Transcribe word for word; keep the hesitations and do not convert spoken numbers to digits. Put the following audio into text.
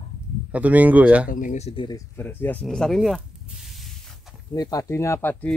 Satu minggu ya. Satu minggu sendiri. Ya sebesar ini lah. Ini padinya padi.